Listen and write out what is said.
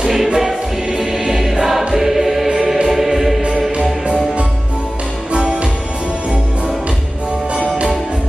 Tsy.